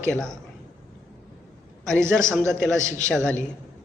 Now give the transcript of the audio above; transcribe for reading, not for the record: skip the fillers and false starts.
केला आणि जर समजा त्याला शिक्षा झाली.